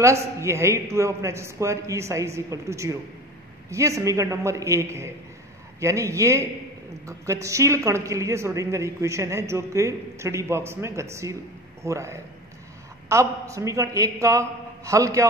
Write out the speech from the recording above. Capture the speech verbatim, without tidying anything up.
Plus ये है ही two m upon h square E psi is equal to zero. ये समीकरण नंबर एक है, यानी ये गतिशील कण के लिए श्रोडिंगर इक्वेशन है जो कि three D box में गतिशील हो रहा है। अब समीकरण एक का हल क्या।